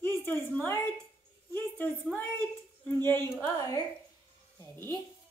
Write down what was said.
You're so smart. You're so smart. Yeah, you are. Ready?